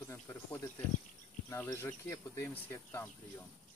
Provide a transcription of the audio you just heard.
Будемо переходити на лежаки, подивимося, як там прийом.